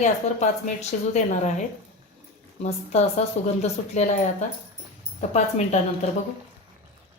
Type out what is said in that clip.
गॅसवर 5 मिनिट शिजू देणार आहे. मस्त असा सुगंध सुटलेला आहे आता. तर 5 मिनिटानंतर बघू.